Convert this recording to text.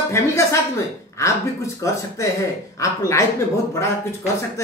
Family के साथ में आप भी कुछ कर सकते हैं, आप लाइफ में बहुत बड़ा कुछ कर सकते।